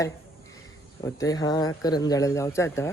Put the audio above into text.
होते हा करंजाळ्याला जायचं आता.